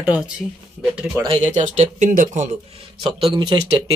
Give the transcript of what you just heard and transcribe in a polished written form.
ଅଛି, ବ୍ୟାଟେରୀ କଢ଼ା ହେଇଯାଇଛି। ଆଉ ଷ୍ଟେପିନ୍ ଦେଖନ୍ତୁ, ସତ କି ମିଛ ଷ୍ଟେପିନ୍।